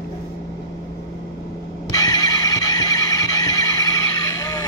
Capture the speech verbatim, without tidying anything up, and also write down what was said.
(no speech)